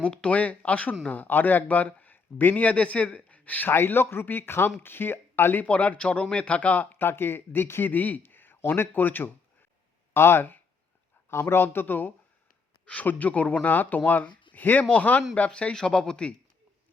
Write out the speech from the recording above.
মুক্ত হয়ে আসুন না আরও একবার বেনিয়া দেশের শাইলক রূপী খাম আলিপড়ার চরমে থাকা তাকে দেখিয়ে দিই, অনেক করেছ, আর আমরা অন্তত সহ্য করব না তোমার, হে মহান ব্যবসায়ী সভাপতি।